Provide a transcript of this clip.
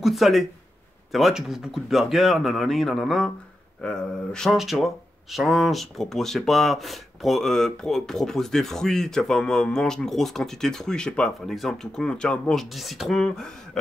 De salé. C'est vrai, tu bouffes beaucoup de burgers, nanani, nanana. Change, tu vois. Change, propose, je sais pas, propose des fruits, enfin, mange une grosse quantité de fruits, je sais pas. Enfin, un exemple tout con, tiens, mange 10 citrons.